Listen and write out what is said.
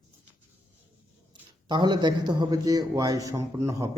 তাহলে দেখাতে হবে যে ওয়াই সম্পূর্ণ হবে।